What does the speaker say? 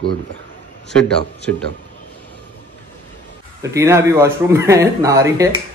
Good, sit down, sit down. तो टीना अभी washroom में है, नहा रही है।